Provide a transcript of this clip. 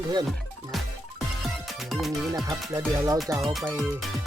พื่อนๆนะ เหลืองอย่างนี้นะครับ แล้วเดี๋ยวเราจะเอาไป